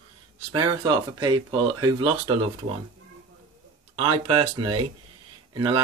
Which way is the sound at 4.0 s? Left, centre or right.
Centre.